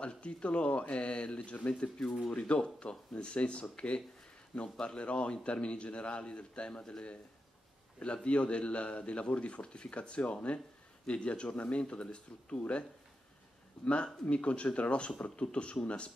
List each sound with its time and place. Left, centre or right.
0.0 s a man's voice: left
8.0 s a man's voice: left
11.4 s speech: left
11.8 s speech: left
13.8 s a man's voice: left